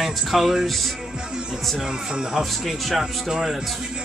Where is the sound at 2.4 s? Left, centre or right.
Centre.